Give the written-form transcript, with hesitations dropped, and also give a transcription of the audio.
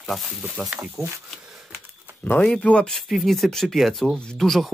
Plastik do plastiku. No i była w piwnicy przy piecu, dużo.